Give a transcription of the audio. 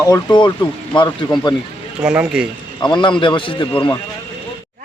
Alto, Alto, Maruti company. তোমার নাম কি? আমার নাম দেবাশিস দেববর্মা।